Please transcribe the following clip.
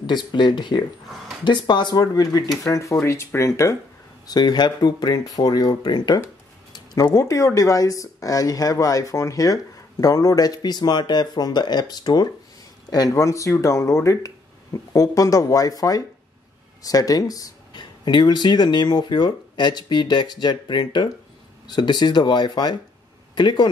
Displayed here. This password will be different for each printer, so you have to print for your printer. Now go to your device. I have an iPhone here. Download HP Smart app from the App Store, and once you download it, open the Wi-Fi settings and you will see the name of your HP DeskJet printer. So this is the Wi-Fi. Click on